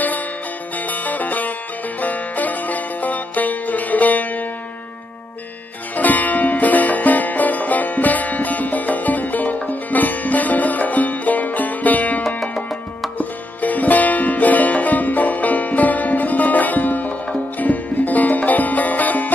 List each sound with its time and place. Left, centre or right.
0.7 s music: left
5.9 s music: left
13.2 s music: left